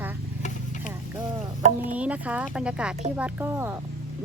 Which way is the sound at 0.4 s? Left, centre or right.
Left.